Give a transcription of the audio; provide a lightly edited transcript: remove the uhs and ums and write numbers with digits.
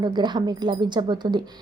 అనుగ్రహం మీకు లభించబోతుంది.